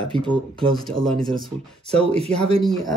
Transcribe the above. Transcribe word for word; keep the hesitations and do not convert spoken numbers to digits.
People closer to Allah and His Rasul. So if you have any uh,